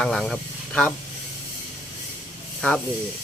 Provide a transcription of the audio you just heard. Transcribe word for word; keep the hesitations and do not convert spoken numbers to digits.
างหลังครับทับ ทับนี่